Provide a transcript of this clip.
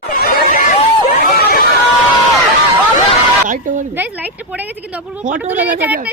Guys, লাইটটা পড়ে গেছে, কিন্তু অপূর্ব ফটো তুলে নিয়েছে। একটা।